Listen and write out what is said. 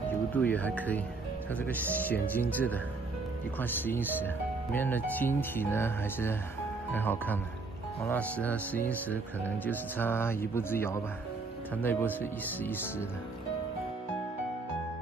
油度也还可以。它这个显晶质的一块石英石，里面的晶体呢还是很好看的。玛纳石和石英石可能就是差一步之遥吧，它内部是一丝一丝的。